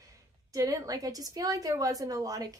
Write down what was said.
didn't. Like, I just feel like there wasn't a lot of